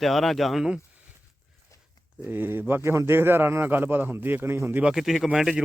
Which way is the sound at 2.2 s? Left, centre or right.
Right.